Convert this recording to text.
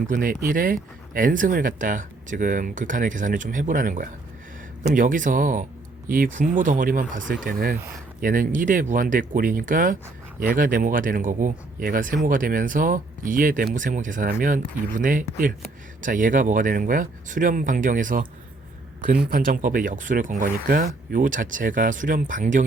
N분의 1의 n승을 갖다 지금 극한을 계산을 좀 해보라는 거야. 그럼 여기서 이 분모 덩어리만 봤을 때는 얘는 1의 무한대 꼴이니까 얘가 네모가 되는 거고 얘가 세모가 되면서 2의 네모 세모 계산하면 2분의 1. 자, 얘가 뭐가 되는 거야? 수렴 반경에서 근판정법의 역수를 건 거니까 요 자체가 수렴 반경.